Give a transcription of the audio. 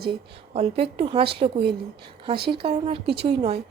অল্প একটু হাসল কুহেলি। হাসির কারণ আর কিছুই নয়।